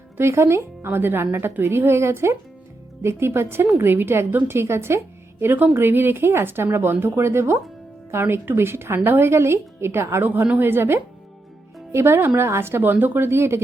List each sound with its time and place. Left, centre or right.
0.2 s a woman's voice: right
10.2 s a woman's voice: right